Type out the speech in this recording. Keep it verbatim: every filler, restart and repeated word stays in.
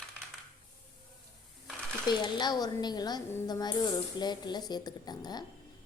இப்போ எல்லா உருண்டைங்களும் இந்த மாதிரி ஒரு பிளேட்டில் சேர்த்துக்கிட்டேங்க.